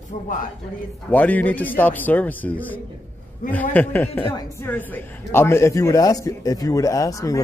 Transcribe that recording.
For what? Why do you need to stop services? I mean, what are you doing? Seriously. If you would ask me what